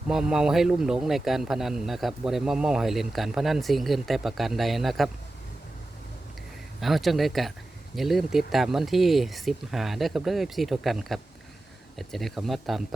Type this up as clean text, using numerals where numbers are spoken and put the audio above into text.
มอมเมาให้ลุ่มหลงในการพนันนะครับบ่ได้มอมเมาให้เล่นการพนันสิ่งอื่นแต่ประการใดนะครับ เอาจังไดกะอย่าลืมติดตามวันที่15ได้อครับเด้อ FC ทุกท่านครับ อาจจะได้เข้ามาตาม